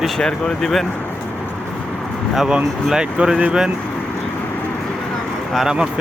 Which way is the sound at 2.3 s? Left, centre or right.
Centre.